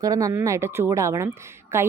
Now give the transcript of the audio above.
Cooker നന്നായിട്ട് ചൂടാവണം. കൈ.